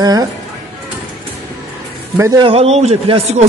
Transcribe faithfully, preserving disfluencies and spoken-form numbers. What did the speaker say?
He. M D F falan olmayacak, plastik olacak.